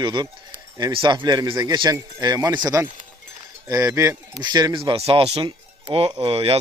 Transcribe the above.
Misafirlerimizden geçen Manisa'dan bir müşterimiz var sağ olsun. O.